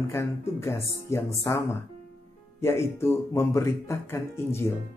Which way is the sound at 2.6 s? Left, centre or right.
Centre.